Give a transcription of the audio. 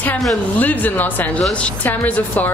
Tamara lives in Los Angeles. Tamara's a